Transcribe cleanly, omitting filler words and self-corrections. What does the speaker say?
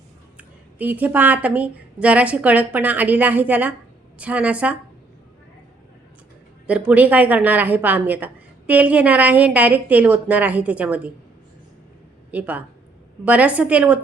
तर इथे पहा, आता मी जराशी कडकपणा आलेला आहे त्याला छान असा. तर पुढे काय करणार आहे पहा, मी आता तेल घेणार आहे, डायरेक्ट तेल ओतणार आहे त्याच्यामध्ये. हे पहा, बरंचसं तेल.